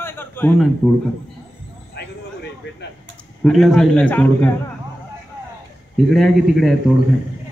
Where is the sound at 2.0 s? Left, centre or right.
Left.